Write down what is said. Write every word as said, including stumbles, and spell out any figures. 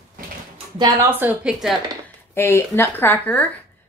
Dad also picked up a nutcracker.